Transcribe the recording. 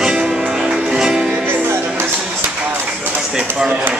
Stay far away.